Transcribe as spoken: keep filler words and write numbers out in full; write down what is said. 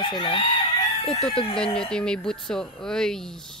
Sila. Ito, tignan nyo. Ito yung may boots, oh. Uy.